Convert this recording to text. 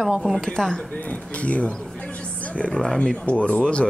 A mão como que tá? Aqui, ó. Sei lá, meio poroso.